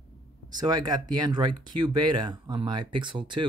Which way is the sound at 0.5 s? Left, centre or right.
Centre.